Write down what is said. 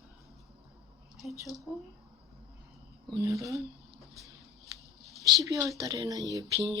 해주고, 오늘은 12월 달에는 이 빈.